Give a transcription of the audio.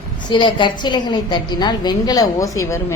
சில கற்சிலைகளை தட்டினால் வெண்கல ஓசை வரும்.